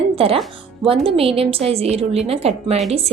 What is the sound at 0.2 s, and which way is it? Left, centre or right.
A woman's voice, right.